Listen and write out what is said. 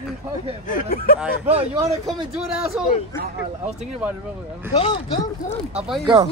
Okay, bro. Bro, you want to come and do it, asshole? I was thinking about it, bro. Come, come, come. I'll buy you Go.